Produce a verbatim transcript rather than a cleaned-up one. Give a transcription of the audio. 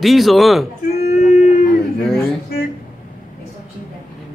Diesel, huh? Yeah.